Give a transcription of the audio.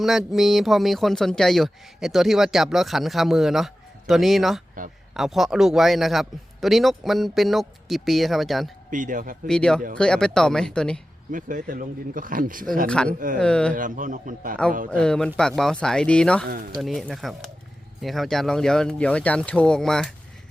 น่ามีพอมีคนสนใจอยู่ไอตัวที่ว่าจับแล้วขันคามือเนาะตัวนี้เนาะ ครับ เอาเพาะลูกไว้นะครับ ตัวนี้นกมันเป็นนกกี่ปีครับอาจารย์ ปีเดียวครับ ปีเดียวเคยเอาไปต่อไหมตัวนี้ ไม่เคยแต่ลงดินก็ขัน เออขัน เออ ทำเพราะนกมันปาก เอา เบา เออมันปากเบาสายดีเนาะ อ่า ตัวนี้นะครับนี่ครับอาจารย์ลองเดี๋ยวอาจารย์โชว์ออกมา